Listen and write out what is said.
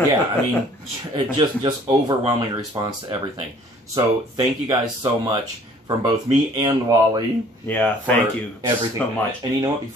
Yeah, I mean, just overwhelming response to everything. So thank you guys so much from both me and Wally. Yeah, thank you everything so much. And you know what?